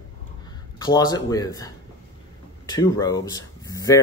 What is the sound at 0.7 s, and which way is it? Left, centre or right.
Speech, centre.